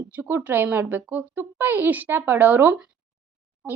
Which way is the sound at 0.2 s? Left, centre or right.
Right.